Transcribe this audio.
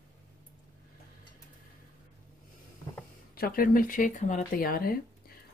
Chocolate milk shake हमारा तैयार है।